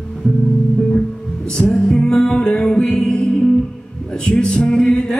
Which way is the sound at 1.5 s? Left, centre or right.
Centre.